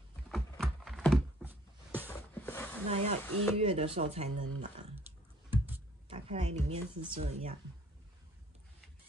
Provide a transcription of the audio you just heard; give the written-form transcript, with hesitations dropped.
那要1月的时候才能拿。打开来里面是这样。